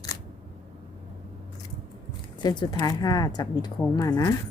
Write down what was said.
เส้นสุดท้ายค่ะ จับบิดโค้งมานะ